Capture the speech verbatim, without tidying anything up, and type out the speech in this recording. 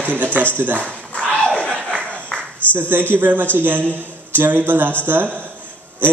Can attest to that. So thank you very much again, Jerry Balasta.